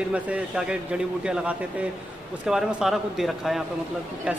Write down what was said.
में से क्या क्या जड़ी बूटियाँ लगाते थे, उसके बारे में सारा कुछ दे रखा है यहाँ पे, मतलब कि कैसे।